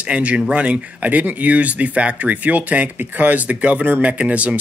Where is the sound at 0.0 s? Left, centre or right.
Right.